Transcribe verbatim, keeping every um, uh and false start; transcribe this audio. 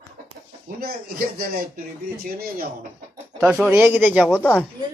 Bu ne gezeleyip duruyor? Biri çiğneyecek onu. Taş oraya gidecek o da.